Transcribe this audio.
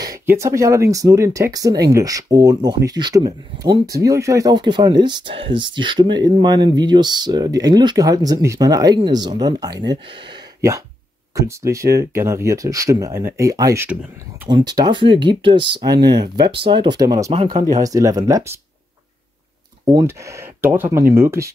Jetzt habe ich allerdings nur den Text in Englisch und noch nicht die Stimme. Und wie euch vielleicht aufgefallen ist, ist die Stimme in meinen Videos, die englisch gehalten sind, nicht meine eigene, sondern eine, ja, künstliche, generierte Stimme, eine AI-Stimme. Und dafür gibt es eine Website, auf der man das machen kann, die heißt ElevenLabs. Und dort hat man die Möglichkeit,